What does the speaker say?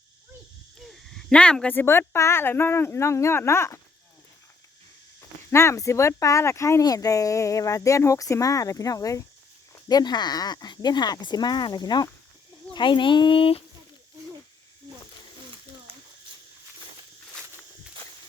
น้ำก็สิเบิดป้าแล้วเนาะน้องยอดเนาะ น้ำสิเบิดป้าละไข่นี่แต่ว่าเดือน6สิมาแล้วพี่น้องเอ้ย เดือนหาเดือนหาก็สิมาแล้วพี่น้อง ไข่นี่